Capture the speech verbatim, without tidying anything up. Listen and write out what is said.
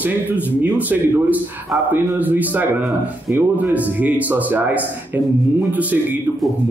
Mil seguidores apenas no Instagram. Em outras redes sociais é muito seguido por